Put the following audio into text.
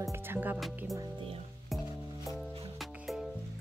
이렇게 장갑 안 끼면 안 돼요. 이렇게.